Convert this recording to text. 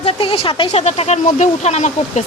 থেকে 27,000 টাকার মধ্যে উঠানামা করতেছে।